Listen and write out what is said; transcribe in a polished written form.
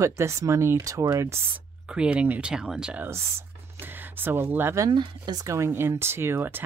Put this money towards creating new challenges. So 11 is going into